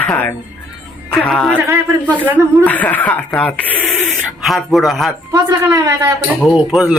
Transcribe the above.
हात. माझ्या गळ्यापर्यंत पोचला ना म्हणून. हात हात हात पुढं हात. पोचला का नाही माझ्या गळ्यापर्यंत? हो, पोचलं.